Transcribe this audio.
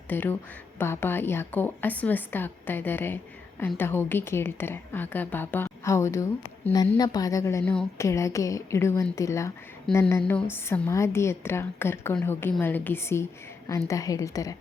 ಭಕ್ತರು ಬಾಬಾ ಯಾಕೋ ಅಸ್ವಸ್ಥ ಆಗ್ತಾ ಇದ್ದಾರೆ ಅಂತ ಹೋಗಿ ಕೇಳ್ತಾರೆ. ಆಗ ಬಾಬಾ, ಹೌದು, ನನ್ನ ಪಾದಗಳನ್ನು ಕೆಳಗೆ ಇಡುವಂತಿಲ್ಲ, ನನ್ನನ್ನು ಸಮಾಧಿ ಹತ್ರ ಕರ್ಕೊಂಡು ಹೋಗಿ ಮಲಗಿಸಿ ಅಂತ ಹೇಳ್ತಾರೆ.